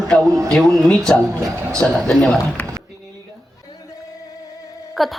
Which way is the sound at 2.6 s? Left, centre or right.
Left.